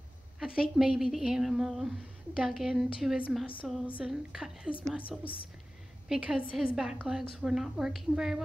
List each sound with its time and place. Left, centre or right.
0.6 s a woman's voice: centre
5.2 s a woman's voice: left
6.0 s a woman's voice: centre